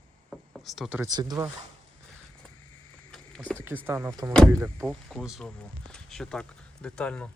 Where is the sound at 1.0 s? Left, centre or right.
Centre.